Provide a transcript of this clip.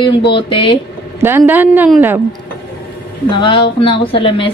Yung bote. Dahan-dahan lang, love. Nakahawak na ako sa lamesa.